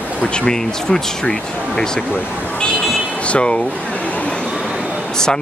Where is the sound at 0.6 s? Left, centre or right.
Centre.